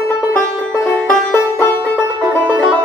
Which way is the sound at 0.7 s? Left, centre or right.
Centre.